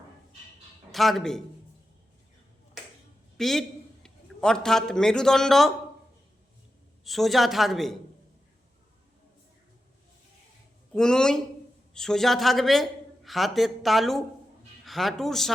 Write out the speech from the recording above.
থাকবে। পিঠ অর্থাৎ মেরুদণ্ড সোজা থাকবে, কনুই সোজা থাকবে, হাতের তালু হাঁটুর।